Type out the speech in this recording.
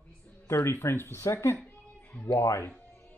30 frames per second, Y.